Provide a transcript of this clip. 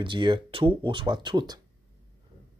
Dire tout oswa tout.